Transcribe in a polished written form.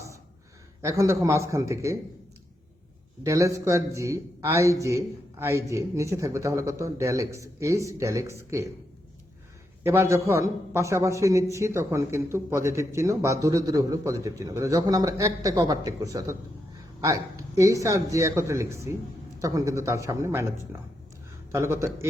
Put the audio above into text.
এখন দেখো, মাঝখান থেকে del square G I J I J নিচে থাকবে, তাহলে কত? Del x H del x K. এবার যখন পাশাপাশি নিচ্ছি, তখন কিন্তু পজিটিভ চিহ্ন বা দূরে দূরে হলে পজিটিভ চিহ্ন। কিন্তু যখন আমরা একটাকে ওভারটেক করছি, অর্থাৎ H R J একত্রে লিখছি, তখন কিন্তু তার সামনে মাইনাস চিহ্ন। তাহলে কত?